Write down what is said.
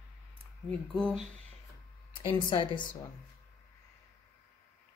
We go inside this one.